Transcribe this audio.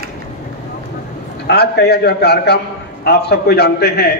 आज का यह जो कार्यक्रम आप सबको जानते हैं।